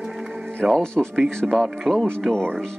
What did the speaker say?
It also speaks about closed doors.